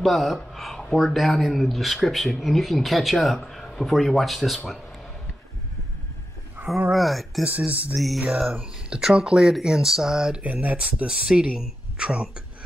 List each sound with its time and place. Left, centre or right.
0.0 s speech: centre
6.6 s a sound: right
6.9 s speech: centre
7.4 s speech: right
7.9 s speech: centre
8.5 s speech: right
10.4 s speech: right
11.1 s speech: centre